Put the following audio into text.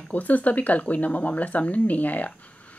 Mycosis दा B कल कोई नमां मामला सामने नेईं आया।